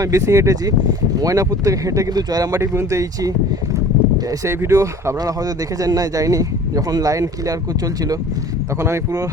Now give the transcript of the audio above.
আমি বেশি হেঁটেছি, ময়নাপুর থেকে হেঁটে কিন্তু জয়রামবাটি পর্যন্ত এসেছি। সেই ভিডিও আপনারা হয়তো দেখেছেন না, যাইনি। যখন লাইন ক্লিয়ার চলছিল তখন আমি পুরো